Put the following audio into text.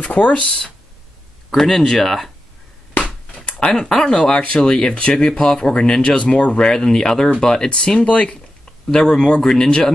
Of course, Greninja. I don't know actually if Jigglypuff or Greninja is more rare than the other, but it seemed like there were more Greninja.